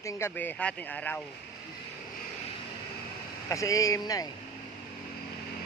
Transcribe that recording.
Hating gabi, hating araw. Kasi AM na eh.